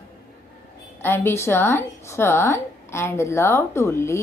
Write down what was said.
Ambition, sun and love to live.